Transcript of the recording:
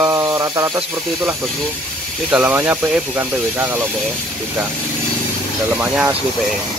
Rata-rata seperti itulah bosku. Ini dalamannya PE bukan PWK, kalau PE tidak. Dalamannya asli PE.